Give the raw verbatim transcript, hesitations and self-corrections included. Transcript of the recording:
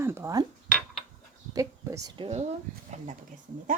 한번 깨끗으로 발라보겠습니다.